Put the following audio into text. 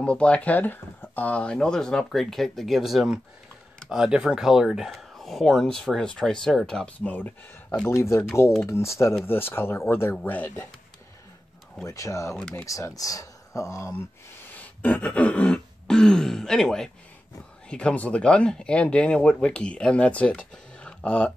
Blackhead. I know there's an upgrade kit that gives him different colored horns for his Triceratops mode. I believe they're gold instead of this color, or they're red, which would make sense. Anyway, he comes with a gun and Daniel Witwicky, and that's it.